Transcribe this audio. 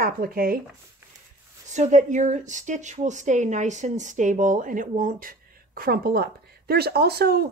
Applique so that your stitch will stay nice and stable and it won't crumple up. There's also